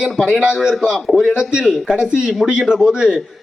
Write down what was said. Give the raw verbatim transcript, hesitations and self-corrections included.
பறையனாகவே இருக்கலாம். ஒரு இடத்தில் கடைசி முடிகின்ற போது.